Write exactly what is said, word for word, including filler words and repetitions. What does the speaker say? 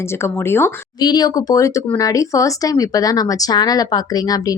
தெரிஞ்சுக்க முடியும். வீடியோக்கு போகிறதுக்கு முன்னாடி ஃபர்ஸ்ட் டைம் இப்போ தான் நம்ம சேனலை பார்க்குறீங்க அப்படின்னு.